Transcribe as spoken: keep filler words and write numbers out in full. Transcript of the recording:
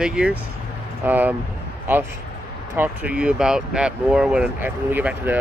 Figures. Um, I'll talk to you about that more when, when we get back to the